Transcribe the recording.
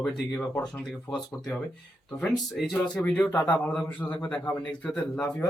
দিকে বা পড়াশোনার দিকে ফোকাস করতে হবে। তো ফ্রেন্ডস, এই ছিল আজকে ভিডিও। টাটা, ভালো থাকবে, সুস্থ থাকবে, দেখা হবে নেক্সট ভিডিওতে। Love you.